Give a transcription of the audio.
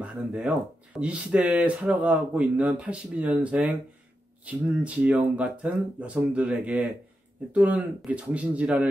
많은데요. 이 시대에 살아가고 있는 82년생 김지영 같은 여성들에게 또는 정신질환을